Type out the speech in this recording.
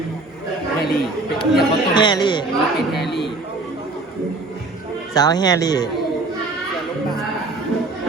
แฮร์รี่เรียกเขา แฮร์รี่ เป็นแฮร์รี่ สาวแฮร์รี่